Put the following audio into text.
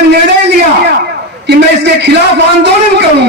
निर्णय लिया कि मैं इसके खिलाफ आंदोलन करूंगा।